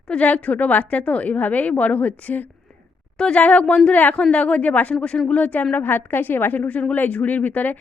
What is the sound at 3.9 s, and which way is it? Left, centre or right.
A woman's voice, left.